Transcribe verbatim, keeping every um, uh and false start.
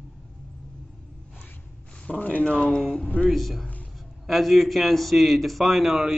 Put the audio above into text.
Final result. As you can see, the final